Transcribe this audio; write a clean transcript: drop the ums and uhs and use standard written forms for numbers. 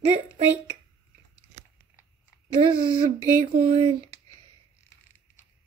This is a big one.